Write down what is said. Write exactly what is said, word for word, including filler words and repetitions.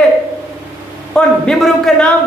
उन मिम्बरों के नाम।